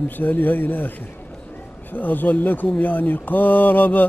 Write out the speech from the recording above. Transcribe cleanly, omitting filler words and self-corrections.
أمثالها إلى آخره. فأظلكم يعني قارب.